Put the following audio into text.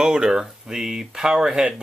Motor, the power head.